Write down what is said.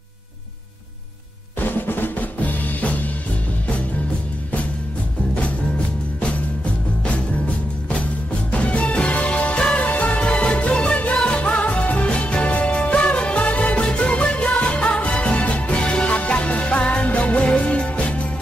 I've got to find a way.